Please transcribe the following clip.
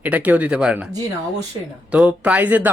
এটা কেউ দিতে পারে না। জি না, অবশ্যই না। তো প্রাইজের দাম।